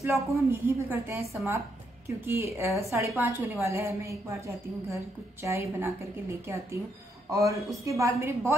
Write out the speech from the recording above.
Blog को हम यहीं पे करते हैं समाप्त, क्योंकि 5:30 होने वाला है। मैं एक बार जाती हूँ घर, कुछ चाय बना करके लेके आती हूँ और उसके बाद मेरे बहुत।